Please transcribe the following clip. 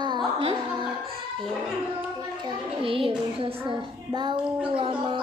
Hah? Iya, belum selesai. Bau.